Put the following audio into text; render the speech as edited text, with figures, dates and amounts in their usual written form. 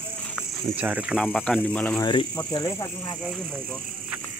Mencari penampakan di malam hari. Modelnya saking akeh iki, Mbak Eko.